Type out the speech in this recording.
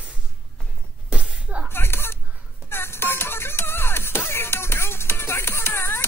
Come on! I ain't no noob!